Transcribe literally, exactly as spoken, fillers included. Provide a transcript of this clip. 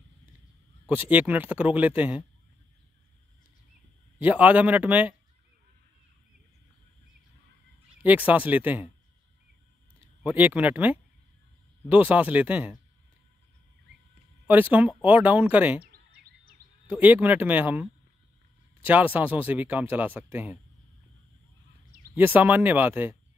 कुछ एक मिनट तक रोक लेते हैं या आधा मिनट में एक सांस लेते हैं और एक मिनट में दो सांस लेते हैं। और इसको हम और डाउन करें तो एक मिनट में हम चार सांसों से भी काम चला सकते हैं। ये सामान्य बात है।